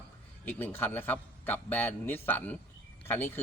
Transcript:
อีกหนึ่งคันนะครับ กับแบรนด์นิสสันคันนี้คือ